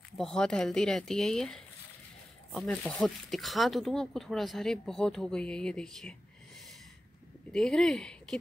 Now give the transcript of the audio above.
बहुत हेल्दी रहती है ये। और मैं बहुत दिखा तो दूँ आपको थोड़ा सा, अरे बहुत हो गई है ये देखिए, देख रहे हैं।